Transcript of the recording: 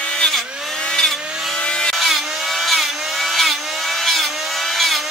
(no speech)